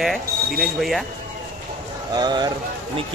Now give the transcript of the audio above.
है दिनेश भैया और निखिल।